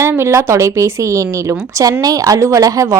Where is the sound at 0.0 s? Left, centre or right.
Right.